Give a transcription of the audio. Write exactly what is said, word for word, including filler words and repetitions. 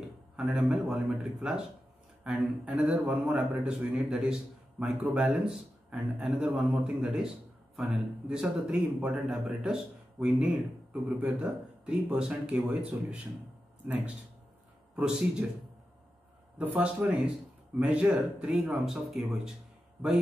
one hundred milliliters volumetric flask, and another one more apparatus we need, that is microbalance, and another one more thing, that is funnel. These are the three important apparatus we need to prepare the three percent K O H solution. Next, procedure. The first one is measure three grams of K O H. By